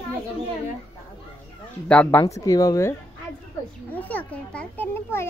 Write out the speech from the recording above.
দাঁত ভাঙছে কিভাবে? আমি চোখের পালতে পড়ে।